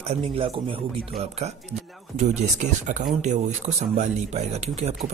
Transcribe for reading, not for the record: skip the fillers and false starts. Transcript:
Earning लाखों में होगी तो आपका जो जैज़कैश अकाउंट है वो इसको संभाल नहीं पाएगा, क्योंकि आपको।